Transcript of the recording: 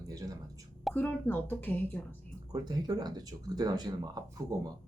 예전에 많죠. 그럴 때는 어떻게 해결하세요? 그럴 때 해결이 안 됐죠. 그때 당시에는 막 아프고 막.